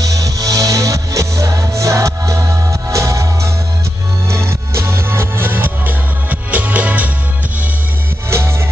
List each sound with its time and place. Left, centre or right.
0.0 s music: right
8.3 s music: right